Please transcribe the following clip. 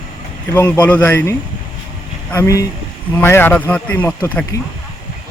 এবং বলদায়িনী। আমি মায়ের আরাধনাতেই মত্ত থাকি।